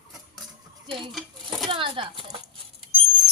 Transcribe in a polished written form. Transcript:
যে টুকরা মাছটা আছে।